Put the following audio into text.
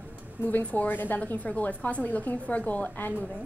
moving forward and then looking for a goal. It's constantly looking for a goal and moving.